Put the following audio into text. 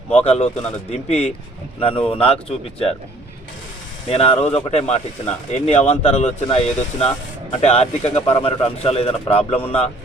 మోకాళ్ళలోతు నన్ను దింపి నాకు చూపించారు. నేను ఆ రోజు ఒకటే మాట ఇచ్చిన, ఎన్ని అవాంతరాలు వచ్చినా ఏదొచ్చినా, అంటే ఆర్థికంగా పరమైన అంశాలు ఏదైనా ప్రాబ్లం ఉన్నా,